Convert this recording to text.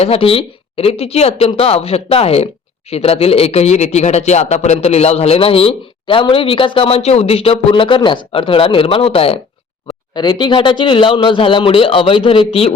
यासाठी रेतीची अत्यंत आवश्यकता आहे. क्षेत्रातील एकही रेतीघाटाचे आतापर्यंत लिलाव झाले नाही, त्यामुळे विकास कामांचे उद्दिष्ट पूर्ण करण्यास अडथळा निर्माण होत आहे. रेती घाटाचे लिलाव न झाल्यामुळे अवैध रेती.